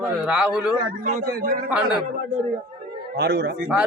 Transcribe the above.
Rahul, Pandu. ఆరుగురా?